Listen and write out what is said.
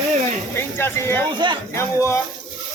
85, 90.